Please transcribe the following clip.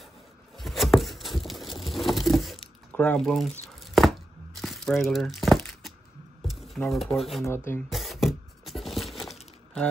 Crown Blooms, regular, no report, no nothing.